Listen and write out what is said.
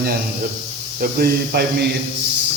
Yan, every 5 minutes.